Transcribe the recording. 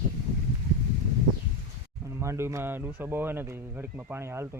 અને માંડવીમાં ડૂસો બહુ હોય ને તો ઘડીકમાં પાણી હાલતું.